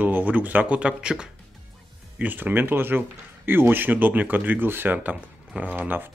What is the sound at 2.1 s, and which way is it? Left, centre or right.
Speech, right.